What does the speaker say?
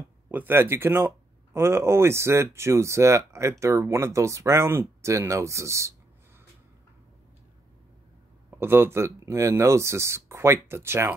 With that, you can always choose either one of those round noses. Although the nose is quite the challenge.